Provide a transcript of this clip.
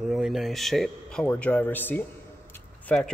Really nice shape, power driver's seat. Factory.